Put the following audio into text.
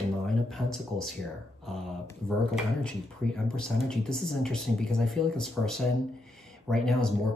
Nine of Pentacles here, Virgo energy, pre-Empress energy. This is interesting because I feel like this person right now is more